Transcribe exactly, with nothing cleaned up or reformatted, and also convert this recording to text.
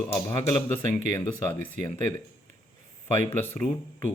ಅಭಾಗಲಬ್ಧ ಸಂಖ್ಯೆ ಎಂದು ಸಾಧಿಸಿ ಅಂತ ಇದೆ. Five plus root two.